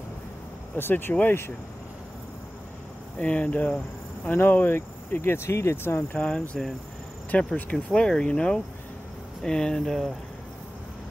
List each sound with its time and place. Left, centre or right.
0.7 s speech: left
3.2 s speech: centre
4.3 s speech: left
5.9 s speech: centre